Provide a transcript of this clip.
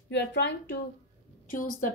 You are trying to choose the